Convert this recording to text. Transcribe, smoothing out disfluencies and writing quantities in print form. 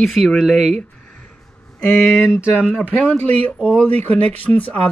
Eefy relay. And apparently all the connections are